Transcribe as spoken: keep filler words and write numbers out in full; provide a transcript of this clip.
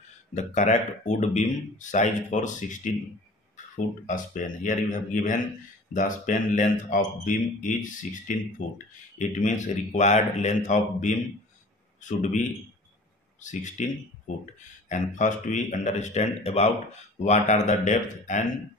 The correct wood beam size for sixteen foot span. Here you have given the span length of beam is sixteen foot. It means required length of beam should be sixteen foot. And first we understand about what are the depth and